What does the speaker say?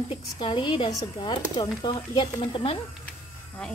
Cantik sekali dan segar. Contoh, lihat teman-teman. Nah,